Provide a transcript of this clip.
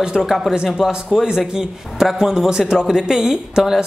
Pode trocar, por exemplo, as cores aqui para quando você troca o DPI. Então, olha